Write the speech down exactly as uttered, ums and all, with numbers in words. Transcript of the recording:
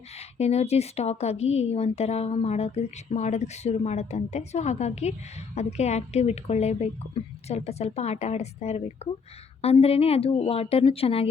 Energy stock ಆಗಿ ಒಂಥರ ಮಾಡೋದಕ್ಕೆ ಮಾಡೋದಕ್ಕೆ ಶುರು ಮಾಡುತ್ತಂತೆ. ಸೊ ಹಾಗಾಗಿ ಅದಕ್ಕೆ ಆ್ಯಕ್ಟಿವ್ ಇಟ್ಕೊಳ್ಳೇಬೇಕು, ಸ್ವಲ್ಪ ಸ್ವಲ್ಪ ಆಟ ಆಡಿಸ್ತಾ ಇರಬೇಕು. ಅಂದ್ರೇ ಅದು ವಾಟರ್ನು ಚೆನ್ನಾಗಿ.